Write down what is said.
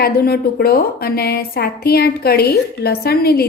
આદુનો ટુકડો અને 7થી 8 કળી લસણની.